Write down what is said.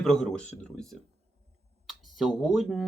Про гроші, друзі. Сьогодні.